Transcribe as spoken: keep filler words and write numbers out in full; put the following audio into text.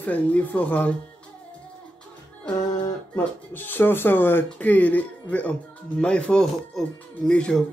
Een nieuwe vlog aan. Uh, maar sowieso uh, kun jullie weer op mij volgen op YouTube.